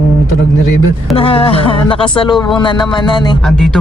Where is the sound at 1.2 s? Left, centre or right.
Centre.